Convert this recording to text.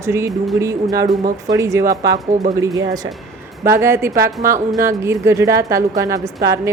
બાજરી, ડુંગળી, ઉનાળુ મગફળી જેવા પાકો બગડી ગયા છે. બાગાયતી પાકમાં ઉના, ગીરગઢડા તાલુકાના વિસ્તારને.